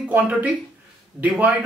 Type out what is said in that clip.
Quantity divided.